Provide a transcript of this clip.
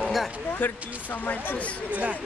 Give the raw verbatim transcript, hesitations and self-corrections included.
Da. Hârtii s-au mai pus. Da.